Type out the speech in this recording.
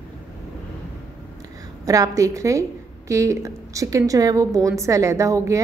और आप देख रहे हैं कि चिकन जो है वो बोन से अलहदा हो गया है।